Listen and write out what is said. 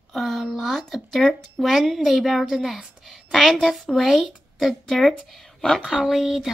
A lot of dirt when they build a nest. Scientists weighed the dirt one colony.